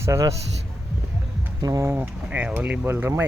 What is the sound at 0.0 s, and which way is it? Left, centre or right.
Speech, right.